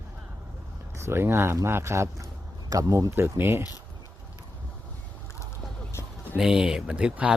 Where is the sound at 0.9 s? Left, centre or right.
Right.